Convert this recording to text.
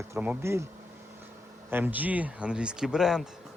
Електромобіль, MG, англійський бренд.